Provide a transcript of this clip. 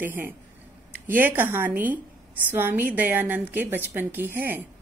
हैं। यह कहानी स्वामी दयानंद के बचपन की है।